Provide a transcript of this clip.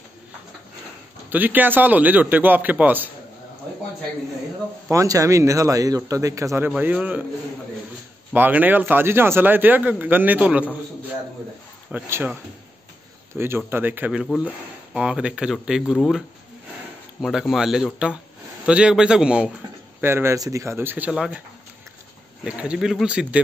तो जी क्या साल हो ले झोटे को आपके पास? 5-6 महीने से लाए झोटा देखा सारे भाई। और भागने का था जी जहाँ से लाए थे या गन्ने तोल रहा था? अच्छा, तो ये झोटा देखा बिल्कुल आंख देखा झोटे गुरूर मड़क मार लिया झोटा। तो जी एक बार से घुमाओ, पैर वैर से दिखा दो इसके चला के। देखा जी बिल्कुल सीधे।